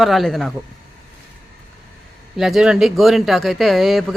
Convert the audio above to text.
రాలేదు నాకు. ఇలా చూడండి, గోరింటాకు అయితే ఏపుగా.